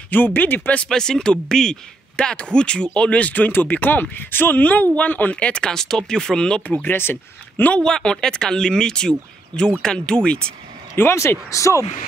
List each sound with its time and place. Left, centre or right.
0.1 s speech: left
0.8 s speech: centre
2.1 s speech: left
4.6 s speech: left
5.4 s speech: left
5.7 s speech: centre
6.8 s speech: left
7.8 s speech: centre
11.0 s speech: left